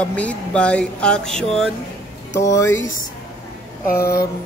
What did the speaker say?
Made by Action Toys.